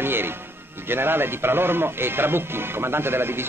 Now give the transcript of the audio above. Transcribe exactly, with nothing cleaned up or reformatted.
Il generale di Pralormo e Trabucchi, comandante della divisione.